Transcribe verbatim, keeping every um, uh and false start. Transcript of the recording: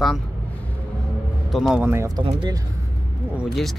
Стан. Тонований автомобіль. Ну, водійське.